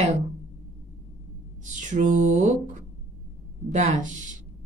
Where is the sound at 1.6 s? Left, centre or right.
Right.